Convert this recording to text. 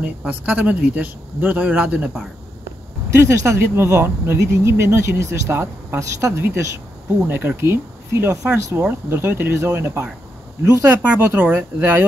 Pas 14 vitesh, ndërtoi radion e parë. 37 vjet më vonë, në vitin 1927, pas 7 vitesh punë e kërkim, Philo Farnsworth ndërtoi televizorin e parë. Lufta e parë botërore dhe ajo.